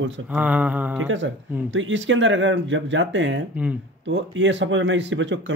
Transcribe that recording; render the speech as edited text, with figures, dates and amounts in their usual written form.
बोल सकते हैं। हाँ। ठीक है सर। तो इसके अंदर अगर हम जब जाते हैं तो ये सपोज मैं इसी बच्चों।